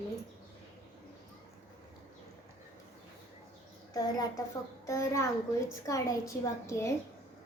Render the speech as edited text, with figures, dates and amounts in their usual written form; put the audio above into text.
तर आता फक्त रांगोळीच काढायची बाकी आहे.